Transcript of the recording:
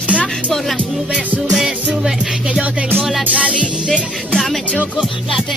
Por las nubes, sube, sube, que yo tengo la calidad, dame chocolate.